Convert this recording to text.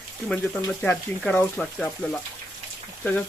की म्हणजे त्यांना चार्जिंग करावंच लागते आपल्याला. त्याच्या.